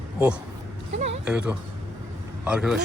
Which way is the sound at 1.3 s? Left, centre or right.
Centre.